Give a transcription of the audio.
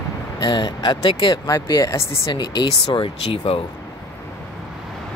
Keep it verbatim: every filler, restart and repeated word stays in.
And I think it might be a S D seventy Ace or a Gevo.